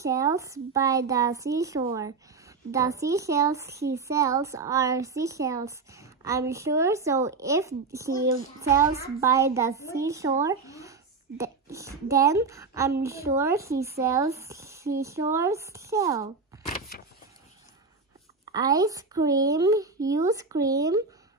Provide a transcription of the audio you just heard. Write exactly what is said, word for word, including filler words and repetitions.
Shells by the seashore. The seashells she sells are seashells, I'm sure. So if she sells by the seashore, then I'm sure she sells seashore shell. I scream, you scream.